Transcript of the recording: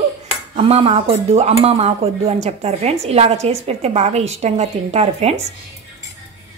అమ్మ మాకొద్దు, అమ్మ మాకొద్దు అని చెప్తారు ఫ్రెండ్స్. ఇలాగ చేసి పెడితే బాగా ఇష్టంగా తింటారు ఫ్రెండ్స్.